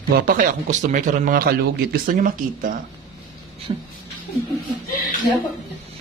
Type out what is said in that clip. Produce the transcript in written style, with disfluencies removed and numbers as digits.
Gwapa kay akong customer karon mga kalugit. Gusto niyo makita?